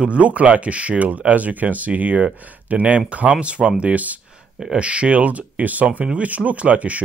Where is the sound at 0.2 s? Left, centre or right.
Right.